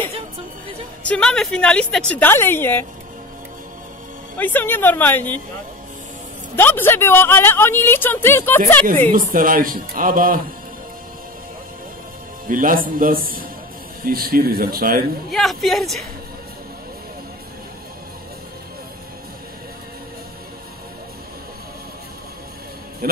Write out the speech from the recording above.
Czy mamy finalistę, czy dalej nie? Oni są nienormalni. Dobrze było, ale oni liczą tylko Ich denke, es cepy. Müsste reichen, aber wir lassen das die Schiris entscheiden. Ja pierdzie.